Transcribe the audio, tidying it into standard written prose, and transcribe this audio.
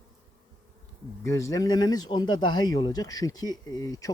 Gözlemlememiz onda daha iyi olacak. Çünkü çok